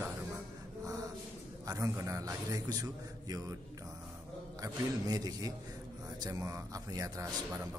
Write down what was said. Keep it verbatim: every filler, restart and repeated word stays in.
आरोहण गर्न लागिरहेको छु। यो अप्रिल मेदेखि चाहिँ म आफ्नो यात्रा शुभारम्भ।